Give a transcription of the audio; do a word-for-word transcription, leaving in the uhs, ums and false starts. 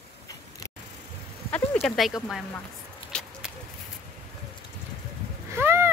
I think we can take off my mask.